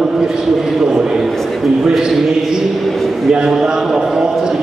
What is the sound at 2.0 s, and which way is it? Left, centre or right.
A man's voice, centre.